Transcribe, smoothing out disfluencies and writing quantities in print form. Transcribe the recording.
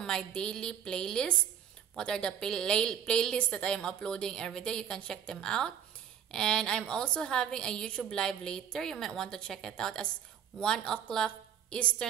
My daily playlist. What are the playlists that I am uploading every day? You can check them out. And I'm also having a YouTube live later. You might want to check it out as 1 o'clock Eastern.